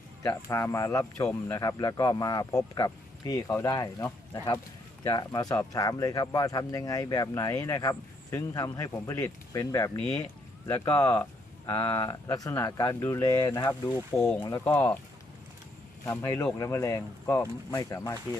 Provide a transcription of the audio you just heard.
จะพามารับชมนะครับ แล้วก็มาพบกับพี่เขาได้เนาะนะครับ จะมาสอบถามเลยครับว่าทำยังไงแบบไหนนะครับ ถึงทำให้ผลผลิตเป็นแบบนี้ แล้วก็ ลักษณะการดูแลนะครับ ดูโป่งแล้วก็ ทำให้โรคและแมลงก็ไม่สามารถที่